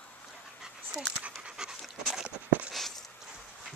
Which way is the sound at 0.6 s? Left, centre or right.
Centre.